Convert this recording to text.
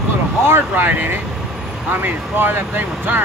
Put a hard right in it. I mean, as far as that thing will turn.